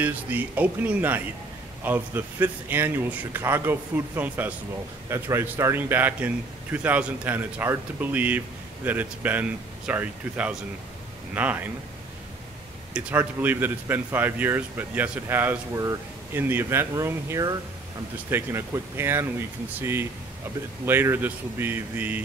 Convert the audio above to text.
Is the opening night of the 5th annual Chicago Food Film Festival. That's right, starting back in 2010. It's hard to believe that it's been, sorry, 2009. It's hard to believe that it's been 5 years, but yes, it has. We're in the event room here. I'm just taking a quick pan. We can see a bit later this will be the